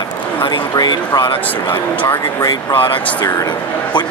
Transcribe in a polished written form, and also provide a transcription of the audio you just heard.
Hunting grade products, they're not target grade products, they're to put